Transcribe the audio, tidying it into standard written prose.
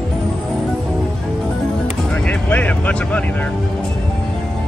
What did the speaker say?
I gave away a bunch of money there.